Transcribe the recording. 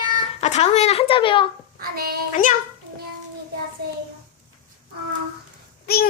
아, 다음에는 한자 배워. 아, 네. 안녕. 안녕히 가세요. 아. 띵.